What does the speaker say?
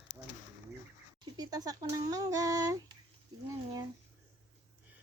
Pipitas ako ng mangga. Tignan niya.